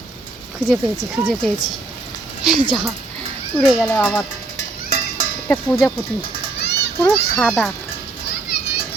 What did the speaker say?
খুঁজে পেয়েছি, খুঁজে পেয়েছি। যা উড়ে গেল আবার। একটা প্রজাপতি, পুরো সাদা।